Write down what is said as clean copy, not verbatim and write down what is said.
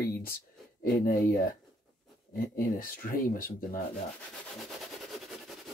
Reeds in a stream or something like that.